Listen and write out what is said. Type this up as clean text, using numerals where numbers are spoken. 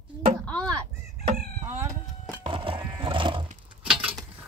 آرد. آرد.